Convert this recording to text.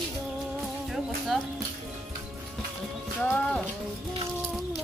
Cho có sao? Có sao?